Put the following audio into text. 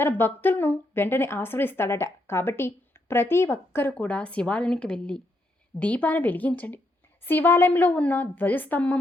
తన భక్తులను వెంటనే ఆశ్రయిస్తాడట. కాబట్టి ప్రతి ఒక్కరు కూడా శివాలయానికి వెళ్ళి దీపాన్ని వెలిగించండి. శివాలయంలో ఉన్న ధ్వజస్తంభం.